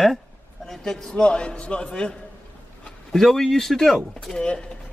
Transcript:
And you take slot in, slot for you. Is that what you used to do? Yeah.